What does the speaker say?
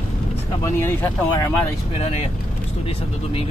As cabaninhas ali já estão armadas esperando aí os turistas do domingo.